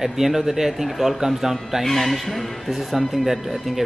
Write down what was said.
At the end of the day, I think it all comes down to time management. This is something that I think